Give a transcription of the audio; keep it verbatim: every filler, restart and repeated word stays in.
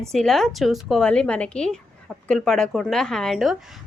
ఇలా చూసుకోవాలి, మనకి అతుకులు పడకుండా హ్యాండ్.